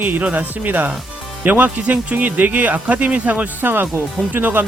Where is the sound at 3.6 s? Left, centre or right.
Right.